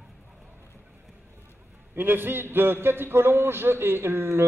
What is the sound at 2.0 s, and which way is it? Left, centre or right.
A man's voice, right.